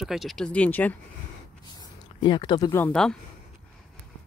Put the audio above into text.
Czekajcie, jeszcze zdjęcie, jak to wygląda.